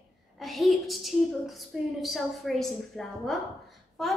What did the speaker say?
A heaped tablespoon of self-raising flour, 5